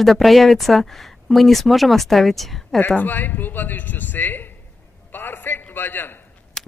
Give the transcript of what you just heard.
Проявится, мы не сможем оставить это. That's why Prabhupada used to say, perfect bhajan.